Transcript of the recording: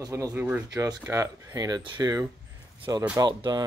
Those windows louvers just got painted too, so they're about done.